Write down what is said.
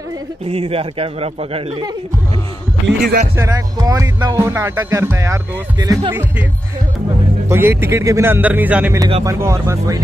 Please यार camera पकड़ ले प्लीज यार। शनाया कौन इतना वो नाटक करता है यार दोस्त के लिए, प्लीज। तो ये टिकट के बिना अंदर नहीं जाने मिलेगा अपन को। और बस वही।